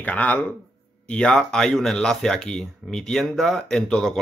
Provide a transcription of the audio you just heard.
Canal, ya hay un enlace aquí, mi tienda en todo.